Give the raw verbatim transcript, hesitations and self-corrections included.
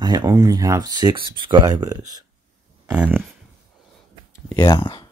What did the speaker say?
I only have six subscribers, and yeah.